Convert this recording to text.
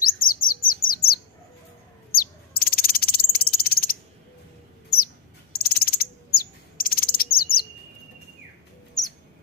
(no speech)